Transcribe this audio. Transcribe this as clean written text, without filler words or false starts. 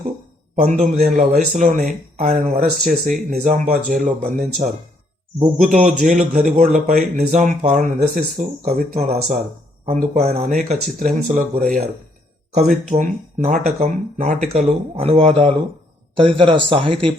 19 ఏళ్ల వయసులోనే ఆయనను అరెస్ట్ చేసి నిజామాబాద్ జైల్లో బంధించారు. బొగ్గుతో జైలు గదిగోడలపై నిజాం పాలన నిరసిస్తూ కవిత్వం రాశారు. అందుకు ఆయన అనేక చిత్రహింసలకు గురయ్యారు. కవిత్వం, నాటకం, నాటికలు, అనువాదాలు తదితర సాహితీ.